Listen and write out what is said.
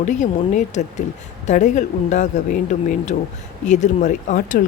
முன்னேற்றத்தில் தடைகள் உண்டாக வேண்டும் என்றோ எதிர்மறை ஆற்றல்.